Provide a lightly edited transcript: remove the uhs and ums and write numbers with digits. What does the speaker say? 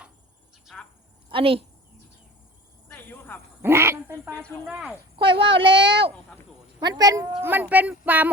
อันนี้ ได้อยู่ครับ นั่น มันเป็นปลากินได้ ค่อยว่าวแล้ว มันเป็นปลา